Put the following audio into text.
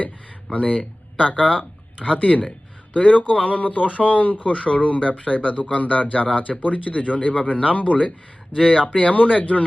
মানে টাকা হাতিয়ে নেয়। তো এরকম আমার মতো অসংখ্য শোরুম ব্যবসায়ী বা দোকানদার যারা আছে পরিচিত জন, এভাবে নাম বলে যে আপনি এমন একজন।